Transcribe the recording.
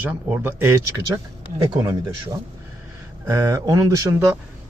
Orada E çıkacak. Ekonomide şu an. Onun dışında.